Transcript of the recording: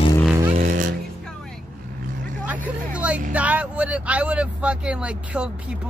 I could have, like, I would have fucking, like, killed people.